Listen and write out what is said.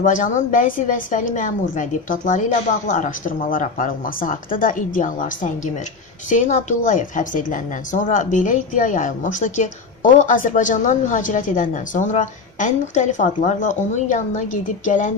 Azərbaycanın bəzi vəzifəli məmur və deputatları ilə bağlı araşdırmalar aparılması haqda da iddialar səngimir. Hüseyn Abdullayev həbs ediləndən sonra belə iddia yayılmışdı ki, o, Azərbaycandan mühacirət edəndən sonra ən müxtəlif adlarla onun yanına gedib gələn